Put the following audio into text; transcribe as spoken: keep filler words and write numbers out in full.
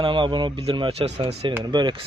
Kanalıma abone olup bildirimleri açarsanız sevinirim. Böyle kısa.